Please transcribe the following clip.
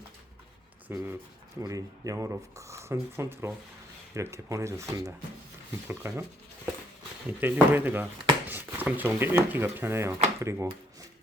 우리 영어로 큰 폰트로 이렇게 보내줬습니다. 한번 볼까요? 이 Daily Bread가 참 좋은 게 읽기가 편해요. 그리고